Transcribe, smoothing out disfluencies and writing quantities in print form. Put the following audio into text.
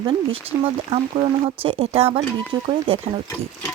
বৃষ্টির মধ্যে আম কুড়ানো হচ্ছে, এটা আবার ভিডিও করে দেখানোর কি?